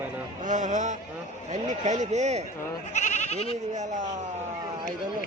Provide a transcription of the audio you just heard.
ఆహా, అన్ని కలిపి 8,500.